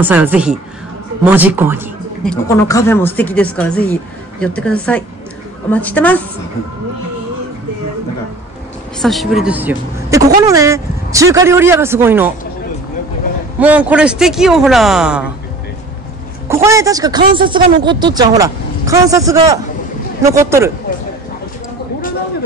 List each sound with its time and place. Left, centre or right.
0.0 s speech: centre
2.2 s speech: centre
9.0 s speech: centre
13.6 s speech: centre
16.4 s speech: centre